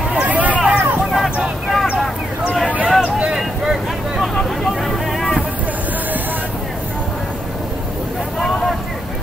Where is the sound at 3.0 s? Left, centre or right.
Centre.